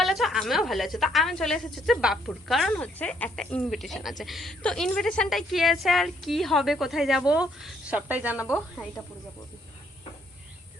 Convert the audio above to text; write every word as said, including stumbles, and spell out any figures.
ভালো আছো, আমিও ভালো আছি। তো আমি চলে এসেছি হচ্ছে বাপুর, কারণ হচ্ছে একটা ইনভিটেশন আছে। তো ইনভিটেশনটায় কী আছে আর কি হবে, কোথায় যাব সবটাই জানাবো। হ্যাঁ, এটা পরে যাবো আমি।